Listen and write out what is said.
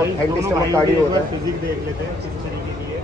Anti stomach cardio होता है। Physique देख लेते हैं किस तरीके की है।